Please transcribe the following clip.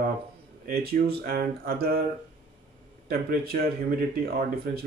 AHUs and other temperature, humidity or differential